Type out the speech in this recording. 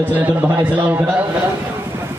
ᱞᱟᱭᱤᱱ ᱠᱷᱚᱱ ᱵᱟᱦᱨᱮ ᱪᱟᱞᱟᱣ ᱠᱟᱱᱟ।